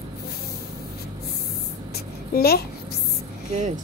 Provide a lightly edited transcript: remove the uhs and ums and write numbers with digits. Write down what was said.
Lisps. Good.